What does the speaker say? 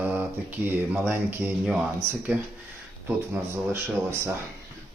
Такі маленькі нюансики. Тут в нас залишилося.